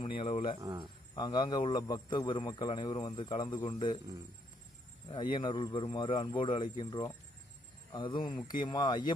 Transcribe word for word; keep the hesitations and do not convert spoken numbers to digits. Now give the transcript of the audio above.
மணி அளவில் ஆ. ஆங்காங்கே உள்ள பக்த பெருமக்கள் அனைவரும் வந்து கலந்து கொண்டு ம். ஐயன் அருள் பெறுமாறு அன்போடு அழைக்கின்றோம். அதுவும் முக்கியமாக ஐயப்ப.